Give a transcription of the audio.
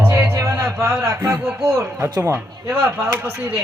જે જેવાના ભાવ રાખવા ગોકુળ, સાચું માં. એવા ભાવ પછી.